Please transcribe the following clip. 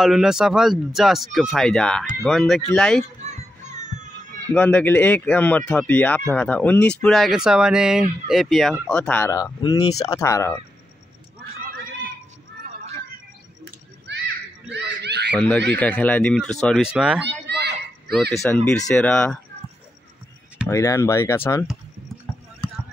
हुन सफल, जसको फाइदा गण्डकीलाई। गण्डकीले एक नम्बर थपी आफ्नो खाता 19 पुर्याएको छ भने एपिएफ 18, 19-18। गण्डकीका खेलाडी मित्र सर्भिसमा रोटेसन बिर्सेर हैरान भएका छन्।